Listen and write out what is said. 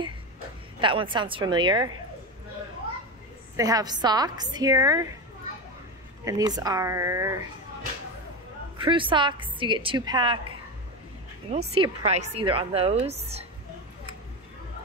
That one sounds familiar. They have socks here, and these are crew socks. You get 2-pack. I don't see a price either on those.